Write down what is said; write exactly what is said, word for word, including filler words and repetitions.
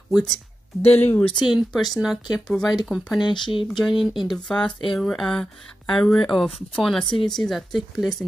With daily routine, personal care, providing companionship, joining in the vast area, array of fun activities that take place in.